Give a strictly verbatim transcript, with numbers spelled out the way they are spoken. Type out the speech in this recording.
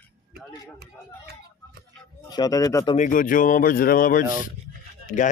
Shout out dito Tumigo Joe mga birds, mga birds.